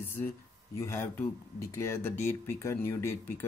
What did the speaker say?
You have to declare the date picker, new date picker.